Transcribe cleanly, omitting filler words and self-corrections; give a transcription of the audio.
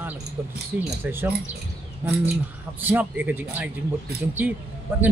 Na ka constituency ngan sa shong, ngan hap sngap ïa ka jingai jingmut ka jong ki bad ngan